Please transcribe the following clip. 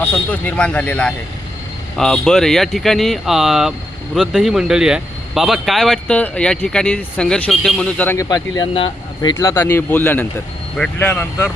असंतोष निर्माण झालेला आहे. बरं, या ठिकाणी वृद्धही मंडळी आहे. बाबा, काय वाटतं या ठिकाणी संघर्ष योद्धे मनोज जरांगे पाटील यांना भेटलात आणि बोलल्यानंतर? भेटल्यानंतर.